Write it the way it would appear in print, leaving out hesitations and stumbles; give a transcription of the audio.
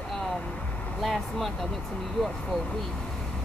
Last month I went to New York for a week.